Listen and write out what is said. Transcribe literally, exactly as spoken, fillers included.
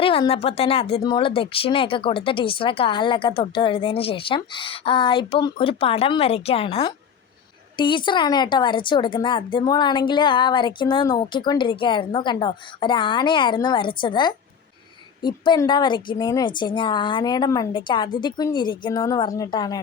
വന്നപ്പോൾ തന്നെ അതിഥി മോള് ദക്ഷിണയൊക്കെ കൊടുത്ത് ടീച്ചറെ കാലിലൊക്കെ തൊട്ട് തൊഴുതതിന് ശേഷം ഇപ്പം ഒരു പടം വരയ്ക്കുകയാണ്. ടീച്ചറാണ് കേട്ടോ വരച്ചു കൊടുക്കുന്നത്. അതിഥി മോളാണെങ്കിൽ ആ വരയ്ക്കുന്നത് നോക്കിക്കൊണ്ടിരിക്കുകയായിരുന്നു. കണ്ടോ, ഒരാനയായിരുന്നു വരച്ചത്. ഇപ്പം എന്താ വരയ്ക്കുന്നതെന്ന് വെച്ച് കഴിഞ്ഞാൽ ആനയുടെ മണ്ടയ്ക്ക് അതിഥി കുഞ്ഞിരിക്കുന്നു എന്ന് പറഞ്ഞിട്ടാണ്.